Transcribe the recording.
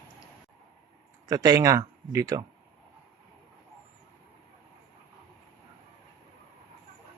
Sa tenga, dito.